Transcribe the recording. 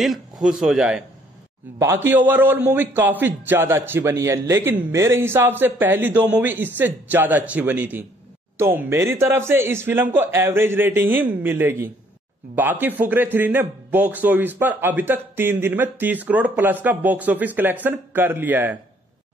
दिल खुश हो जाए। बाकी ओवरऑल मूवी काफी ज्यादा अच्छी बनी है, लेकिन मेरे हिसाब से पहली दो मूवी इससे ज्यादा अच्छी बनी थी, तो मेरी तरफ से इस फिल्म को एवरेज रेटिंग ही मिलेगी। बाकी फुकरे 3 ने बॉक्स ऑफिस पर अभी तक 3 दिन में 30 करोड़ प्लस का box office collection कर लिया है।